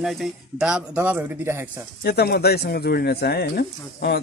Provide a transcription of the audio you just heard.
चाहिँ दबाबहरू दिइराखेको छ। यता म दाइसँग जोडिन चाहेँ होइन।